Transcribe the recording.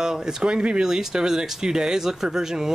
It's going to be released over the next few days. Look for version